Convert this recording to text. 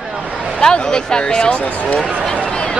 That was a big fat fail. Successful.